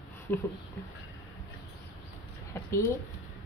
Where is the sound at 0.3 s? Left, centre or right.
Centre.